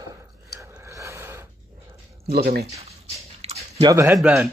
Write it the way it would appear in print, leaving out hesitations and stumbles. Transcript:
Look at me. You have a headband.